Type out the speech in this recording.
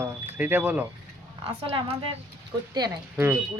সেইটা বলো। আসলে আমাদের করতে নাই, কিন্তু।